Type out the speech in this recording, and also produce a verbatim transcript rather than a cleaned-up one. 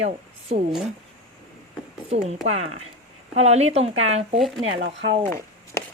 ยวสูง สูงกว่า พอเรารีดตรงกลางปุ๊บเนี่ยเราเข้า